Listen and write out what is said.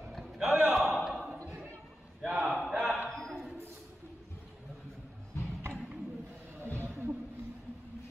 Siap. Ya.